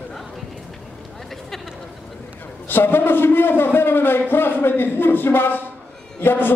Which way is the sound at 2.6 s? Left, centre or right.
Left.